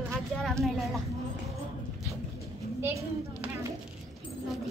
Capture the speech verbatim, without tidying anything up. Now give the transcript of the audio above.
भाग जा रहा, अब नहीं लड़ रहा। देख।